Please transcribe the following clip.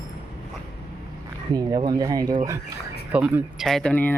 นี่เดี๋ยวผมจะให้ดู ผมใช้ตัวนี้นะ